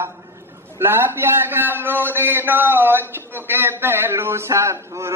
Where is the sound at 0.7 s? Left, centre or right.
Right.